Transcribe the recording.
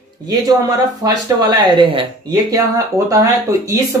ये जो हमारा फर्स्ट वाला एरे है ये क्या होता है, तो इस